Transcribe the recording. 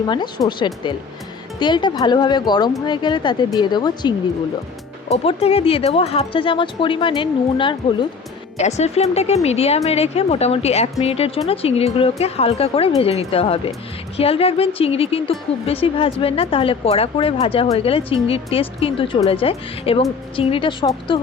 পরিমাণে সর্ষের তেল। তেলটা ভালোভাবে গরম হয়ে গেলে তাতে দিয়ে দেবো চিংড়িগুলো। ওপর থেকে দিয়ে দেবো হাফ চা চামচ পরিমাণে নুন আর হলুদ। গ্যাসের ফ্লেমটাকে মিডিয়ামে রেখে মোটামুটি 1 মিনিটের জন্য চিংড়িগুলোকে হালকা করে ভেজে নিতে হবে। খেয়াল রাখবেন, চিংড়ি কিন্তু খুব বেশি ভাজবেন না, তাহলে কড়া করে ভাজা হয়ে গেলে চিংড়ির টেস্ট কিন্তু চলে যায় এবং চিংড়িটা শক্ত।